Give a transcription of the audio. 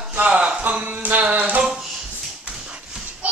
La, ho.